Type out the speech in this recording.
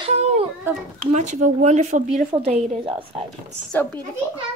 How much of a wonderful, beautiful day it is outside. It's so beautiful.